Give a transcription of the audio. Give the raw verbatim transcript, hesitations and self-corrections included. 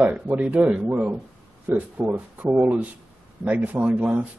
What do you do? Well, first port of call is magnifying glass.